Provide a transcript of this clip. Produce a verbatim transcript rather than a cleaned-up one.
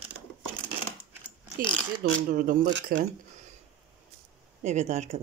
İyice doldurdum bakın. Evet arkadaşlar.